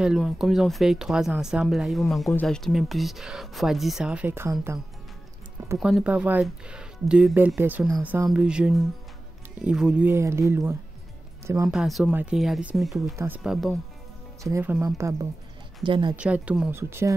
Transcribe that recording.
Loin. Comme ils ont fait 3 ans ensemble, là, ils vont encore nous ajouter même plus fois 10, ça va faire 30 ans. Pourquoi ne pas voir deux belles personnes ensemble, jeunes, évoluer et aller loin? C'est vraiment penser au matérialisme tout le temps, c'est pas bon. Ce n'est vraiment pas bon. Diana, tu as tout mon soutien.